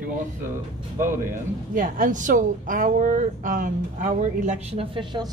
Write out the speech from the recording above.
He wants to vote in. Yeah, and so our election officials.